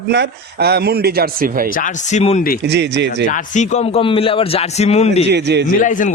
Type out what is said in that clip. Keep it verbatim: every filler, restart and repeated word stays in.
আপনার আহ, মুন্ডি জার্সি ভাই। জার্সি মুন্ডি। জি জি জি। জার্সি কম কম মিলে আবার জার্সি মুন্ডি। জি, জি, জি। মিলাইছেন।